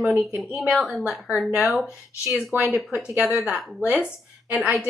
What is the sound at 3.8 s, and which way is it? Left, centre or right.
Speech, right.